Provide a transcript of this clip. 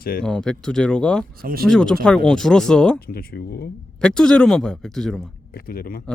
이제 어, back to zero가 35.8. 줄었어. 점점 줄고. Back to zero만 봐요. Back to zero만. Back to zero만.